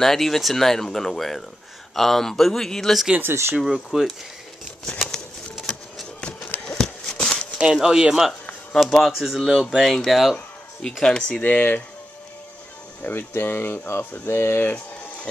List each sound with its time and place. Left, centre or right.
0.0 s speech: centre
3.2 s speech: right
3.6 s speech: centre
5.6 s a sound: centre
6.8 s a sound: centre
7.5 s speech: centre
10.8 s speech: centre
11.4 s speech: left
13.0 s speech: left